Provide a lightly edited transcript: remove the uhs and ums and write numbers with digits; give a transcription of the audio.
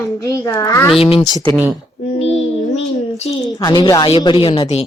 నియమించితిని అని వ్రాయబడి ఉన్నది.